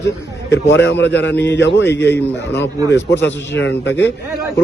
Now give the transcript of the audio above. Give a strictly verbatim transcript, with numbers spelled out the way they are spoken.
এরপরে আমরা যারা নিয়ে যাব এই এই নবাবপুর স্পোর্টস অ্যাসোসিয়েশনটাকে।